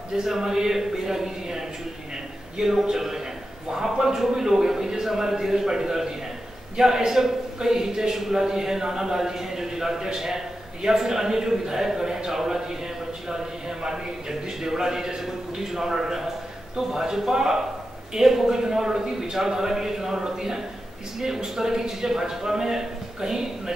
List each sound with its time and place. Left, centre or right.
0.2 s a man's voice: centre
2.6 s a man's voice: centre
14.6 s a man's voice: centre